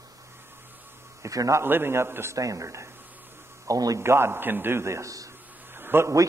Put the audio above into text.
If you're not living up to standard, only God can do this. But we